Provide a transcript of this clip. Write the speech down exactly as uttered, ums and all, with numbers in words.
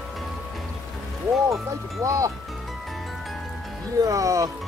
오, 사이즈, 와. 이야.